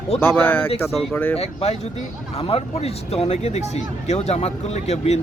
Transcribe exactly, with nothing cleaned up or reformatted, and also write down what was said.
বাবা একটা দল করে। এক ভাই যদি আমার পরিচিত অনেকে দেখছি কেউ জামাত করলে কেউ বিএনপি।